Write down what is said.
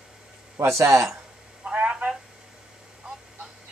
What's that? What happened?